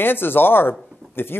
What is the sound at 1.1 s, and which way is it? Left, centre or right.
Speech, left.